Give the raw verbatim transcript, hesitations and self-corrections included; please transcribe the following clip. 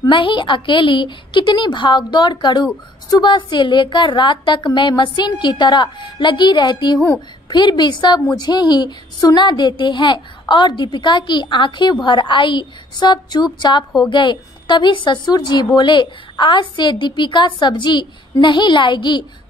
मैं ही अकेली कितनी भागदौड़ करूं। सुबह से लेकर रात तक मैं मशीन की तरह लगी रहती हूँ, फिर भी सब मुझे ही सुना देते हैं। और दीपिका की आंखें भर आई। सब चुपचाप हो गए। तभी ससुर जी बोले, आज से दीपिका सब्जी नहीं लाएगी।